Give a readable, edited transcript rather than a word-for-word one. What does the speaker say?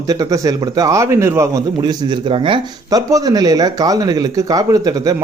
திட்டத்தை செயல்படுத்த ஆவின் நிர்வாகம் வந்து முடிவு செஞ்சிருக்கிறாங்க. தற்போதைய நிலையில கால்நடைகளுக்கு காப்பீடு திட்டத்தை